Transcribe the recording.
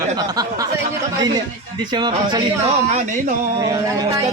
Sa inyo naman. Hindi siya mapagsalita. Ninong, ha, Ninong. Kumusta?